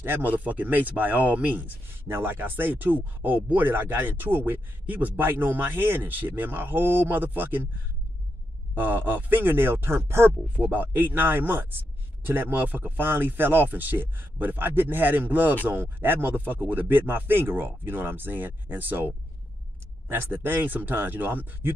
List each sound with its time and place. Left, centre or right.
0.0 s speech: right
8.7 s speech: right
10.6 s speech: right
20.1 s speech: right